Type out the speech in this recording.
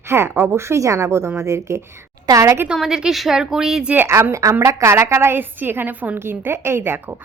হ্যাঁ, অবশ্যই জানাবো তোমাদেরকে। তার আগে তোমাদেরকে শেয়ার করি যে আমরা কারা কারা এসেছি এখানে ফোন কিনতে। এই দেখো।